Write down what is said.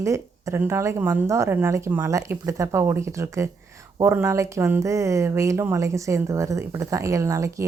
2 நாளைக்கு மந்தம், 2 நாளைக்கு மழை, இப்படி தப்பாக ஓடிக்கிட்டு இருக்குது. ஒரு நாளைக்கு வந்து வெயிலும் மழையும் சேர்ந்து வருது. இப்படி தான் 7 நாளைக்கு.